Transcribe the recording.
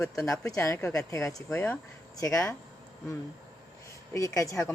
것도 나쁘지 않을 것 같아 가지고요. 제가 여기까지 하고.